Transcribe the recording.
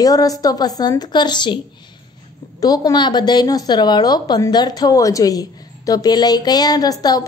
કયો રસ્તો પસંદ કરશે? ટૂંકમાં બધાયનો સરવાળો 15 થવો જોઈએ. તો પહેલાં એ કયા રસ્તા?